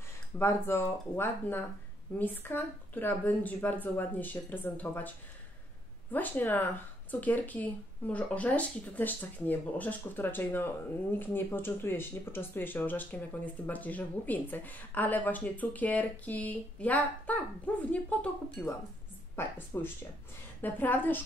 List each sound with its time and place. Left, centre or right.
0.4 s speech: left
6.1 s speech: left
19.3 s speech: left